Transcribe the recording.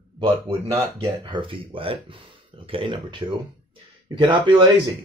but would not get her feet wet. Okay, number two. You cannot be lazy.